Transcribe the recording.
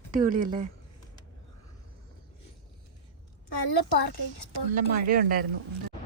അടിപൊളിയല്ലേ? നല്ല പാർക്കിംഗ്. നല്ല മഴയുണ്ടായിരുന്നു.